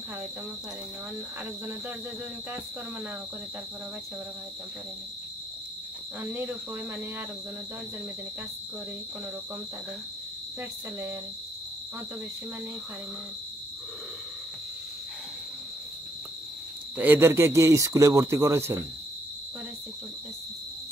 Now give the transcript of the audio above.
খাওয়াইতাম পারি না। আরেকজনের দরজা যদি কাজকর্ম না করে তারপরে বাচ্চা করে খাওয়াইতাম পারি না। আর নিরুপায় মানে আরেকজনের দরজার মধ্যে কাজ করে কোনো রকম তাদের পেট চালায়, আর অত বেশি মানে পারি না। তো এদেরকে কি স্কুলে ভর্তি করেছেন? করেছি, পড়তেছে।